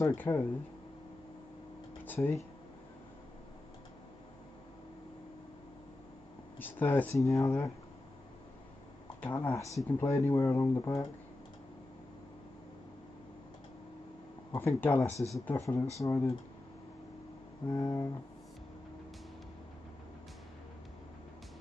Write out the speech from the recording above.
Okay. Petit. He's 30 now though. Gallas, he can play anywhere along the back. I think Gallas is a definite signing.